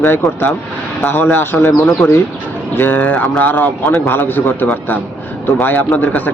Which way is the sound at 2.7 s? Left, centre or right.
Left.